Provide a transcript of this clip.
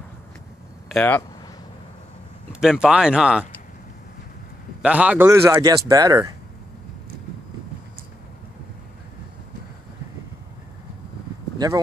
Yeah. It's been fine, huh? That hot glue's, I guess, better. Never.